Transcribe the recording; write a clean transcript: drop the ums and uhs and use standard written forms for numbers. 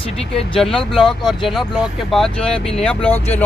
City के general block और general block के बाद जो है अभी नया ब्लॉक जो।